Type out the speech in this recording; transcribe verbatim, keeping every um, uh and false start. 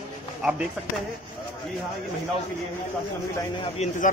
आप देख सकते हैं ये यहाँ ये महिलाओं के लिए है, काफ़ी लंबी लाइन है, अभी इंतजार।